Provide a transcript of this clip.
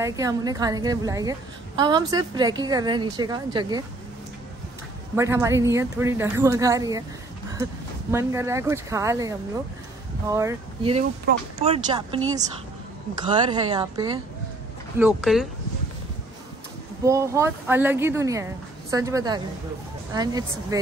है कि हम उन्हें खाने के लिए बुलाएंगे। अब हम सिर्फ रैकी कर रहे हैं नीचे का जगह, बट हमारी नीयत थोड़ी डगमगा रही है, मन कर रहा है कुछ खा लें हम लोग। और ये देखो प्रॉपर जापानीज घर है यहाँ पे, लोकल, बहुत अलग ही दुनिया है, सच बता रही हूँ। And it's.